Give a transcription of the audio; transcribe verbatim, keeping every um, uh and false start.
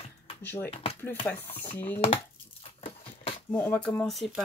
J'aurai plus facile. Bon, on va commencer par